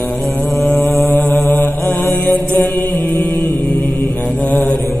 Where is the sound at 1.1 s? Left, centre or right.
Left.